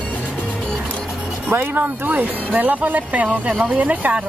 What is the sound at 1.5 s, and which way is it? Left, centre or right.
Speech, right.